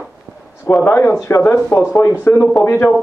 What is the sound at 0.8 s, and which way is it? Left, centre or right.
Speech, left.